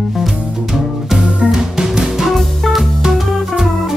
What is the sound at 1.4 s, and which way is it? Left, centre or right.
Music, centre.